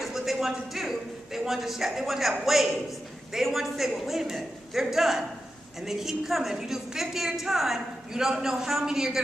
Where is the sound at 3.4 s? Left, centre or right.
Centre.